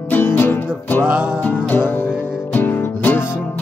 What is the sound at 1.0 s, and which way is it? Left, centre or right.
Music, centre.